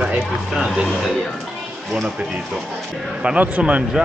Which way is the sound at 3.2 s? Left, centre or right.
Centre.